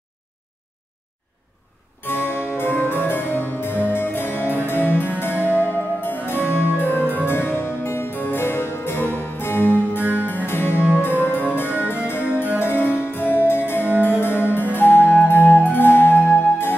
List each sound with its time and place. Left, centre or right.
2.0 s harpsichord: left
4.6 s music: left
11.8 s music: right
12.6 s harpsichord: left
14.0 s flute: left